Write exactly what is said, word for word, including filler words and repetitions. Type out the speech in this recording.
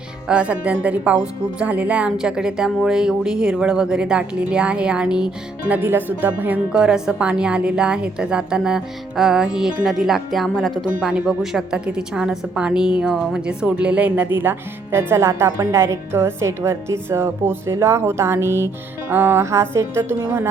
सध्यांतरी पाऊस खूप झालेला आहे आमच्याकडे, त्यामुळे एवढी हिरवळ वगैरे दाटलेली आहे आणि नदीलासुद्धा भयंकर असं पाणी आलेलं आहे. तर जाताना ही एक नदी लागते आम्हाला, तिथून पाणी बघू शकता किती छान असं पाणी म्हणजे सोडलेलं आहे नदीला. तर चला आता आपण डायरेक्ट सेटवरतीच पोहोचलेलो आहोत आणि हा सेट तर तुम्ही म्हणा.